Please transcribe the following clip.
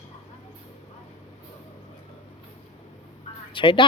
ใช้ได้